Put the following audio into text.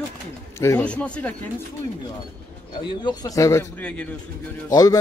Yok ki. Eyvallah. Konuşmasıyla kendisi uymuyor abi. Ya yoksa sen de buraya geliyorsun, görüyorsun. Abi ben